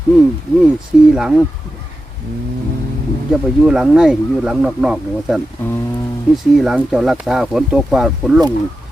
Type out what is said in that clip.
มีสี่หลัง จะไปอยู่หลังในอยู่หลังนอกๆนี่ว่าซั่น อ๋อ มีสี่หลังเจ้ารักษาฝนตกฟ้าฝนลง